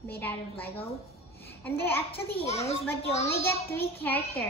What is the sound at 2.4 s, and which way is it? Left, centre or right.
Speech, centre.